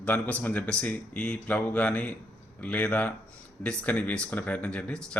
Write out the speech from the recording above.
దానికోసం అని చెప్పేసి ఈ ప్లవ్ కానీ లేదా డిస్క్ అని వేసుకునే ప్రయత్నం చేయండి.